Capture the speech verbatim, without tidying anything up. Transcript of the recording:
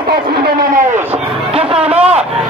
सिर्जना नहोस्। त्यसैमा।